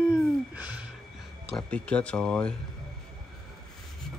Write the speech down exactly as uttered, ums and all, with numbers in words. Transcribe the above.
Klep tiga coy.